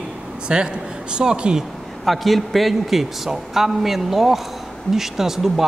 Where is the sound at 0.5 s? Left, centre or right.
Centre.